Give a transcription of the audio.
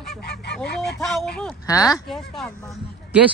Olu ta olu. He? Geç kaldım anne. Geç.